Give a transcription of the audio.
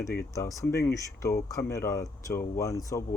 되겠다. 360도 카메라 저 one 서보.